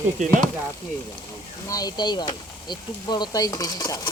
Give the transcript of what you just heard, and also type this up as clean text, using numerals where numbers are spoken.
না? না, এটাই ভালো, একটু বড় তাই বেশি স্বাদ।